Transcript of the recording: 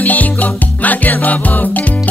Niko makethwa vo.